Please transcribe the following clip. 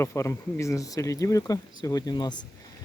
Фарм бізнес у селі Дібрівка. Сьогодні у нас